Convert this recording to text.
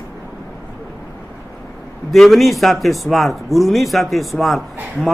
દેવની સાથે સ્વાર્થ, ગુરુની સાથે સ્વાર્થ.